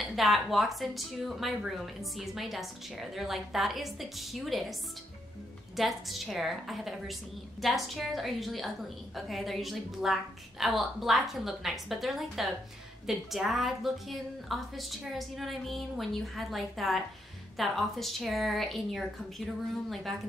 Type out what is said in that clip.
That walks into my room and sees my desk chair, they're like, that is the cutest desk chair I have ever seen. Desk chairs are usually ugly, okay? They're usually black. Well, black can look nice, but they're like the dad looking office chairs, you know what I mean? When you had like that office chair in your computer room, like back in